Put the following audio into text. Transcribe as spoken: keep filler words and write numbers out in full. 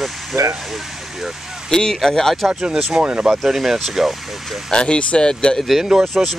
Nah, here. He, I, I talked to him this morning about thirty minutes ago. Okay. And he said that the indoor is supposed to